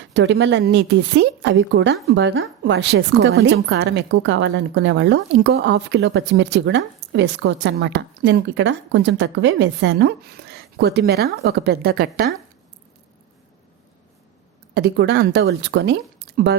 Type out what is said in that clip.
తొడిమలన్నీ తీసి అవి కూడా బాగా వాష్ చేసుకోవాలి. ఇంకా కొంచెం కారం ఎక్కువ కావాలనుకునే వాళ్ళు ఇంకో హాఫ్ కిలో పచ్చిమిర్చి కూడా వేసుకోవచ్చు అనమాట. నేను ఇక్కడ కొంచెం తక్కువే వేసాను. కొత్తిమీర ఒక పెద్ద కట్ట, అది కూడా అంతా ఒలుచుకొని బాగా.